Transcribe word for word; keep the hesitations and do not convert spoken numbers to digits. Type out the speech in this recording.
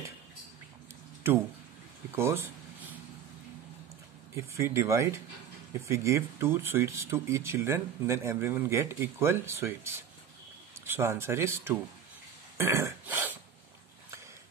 two, because if we divide, if we give two sweets to each children, then everyone get equal sweets. So answer is two.